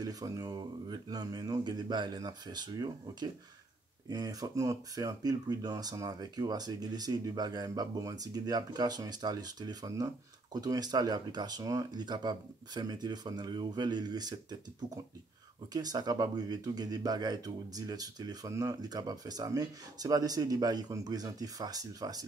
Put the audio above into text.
Telefòn yo ret nan men nou, gen de bagay lè n ap fè sou yo, ok. Fòk nou fè anpil pridan ansanm avèk yo, paske gen de seri de bagay, m pap ba w manti, gen de aplikasyon enstale sou telefòn nan, kote w enstale aplikasyon an, li kapab fèmen telefòn nan, li reouvè l e li reset tèt li pou kont li. Ok, sa kapab rive tou, gen de bagay tou ou delete sou telefòn nan, li kapab fè sa. Men, se pa de seri de bagay ki konn prezante fasil fasil.